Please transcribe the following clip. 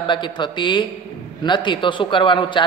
બાકી થતી નથી. તો શું કરવાનું?